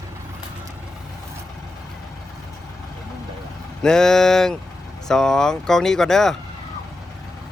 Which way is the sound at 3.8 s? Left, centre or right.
Centre.